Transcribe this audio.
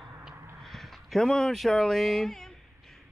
Come on, Charlene.